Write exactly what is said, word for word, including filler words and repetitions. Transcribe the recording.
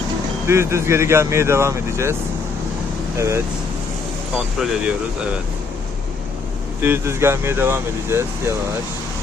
Düz düz geri gelmeye devam edeceğiz. Evet. Kontrol ediyoruz. Evet. Düz düz gelmeye devam edeceğiz. Yavaş.